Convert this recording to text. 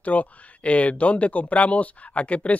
Dónde compramos, a qué precio.